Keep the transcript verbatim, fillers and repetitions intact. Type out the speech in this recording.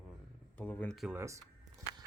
половинки лез.